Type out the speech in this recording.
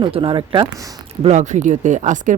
নতুন আর একটা ব্লগ ভিডিওতে। আজকের